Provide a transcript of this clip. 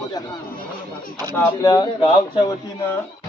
आता आपल्या गावच्या वतीनं.